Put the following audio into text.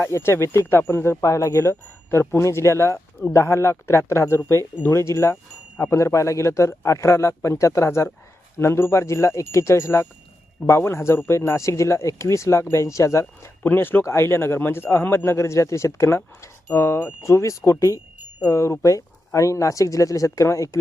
याच्या व्यतिरिक्त आपण जर पाहायला गेलं तर पुणे जिल्ह्याला 10,73,000 रुपये, धुळे जिल्हा आपण जर पाहायला गेलं तर 18,75,000, नंदुरबार जिल्हा 41,52,000 रुपये, नाशिक जिल्हा 21,82,000, पुण्यश्लोक अहिल्यानगर म्हणजेच अहमदनगर जिल्ह्यातील शेतकऱ्यांना 24 कोटी रुपये आणि नाशिक जिल्ह्यातील शेतकऱ्यांना 21.